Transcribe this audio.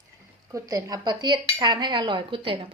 Guten Appetit ทานให้อร่อย Guten.